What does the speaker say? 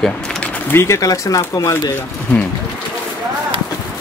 We के collection आपको माल देगा।